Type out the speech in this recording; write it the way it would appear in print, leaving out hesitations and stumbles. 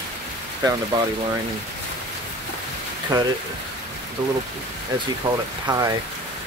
Found the body line and cut it, the little, as he called it, pie.